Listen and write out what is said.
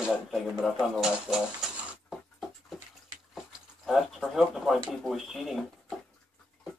That in a second, but I found the last guy. Asked for help to find people with cheating.